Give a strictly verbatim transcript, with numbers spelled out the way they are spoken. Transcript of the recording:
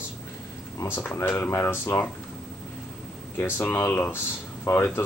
Vamos a poner el Metal Slug, que es uno de los favoritos.